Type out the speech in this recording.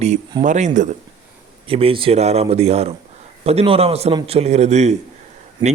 மறைந்தது. எபேசியர் 6ஆம் அதிகாரம் 11ஆம் வசனம் சொல்கிறது.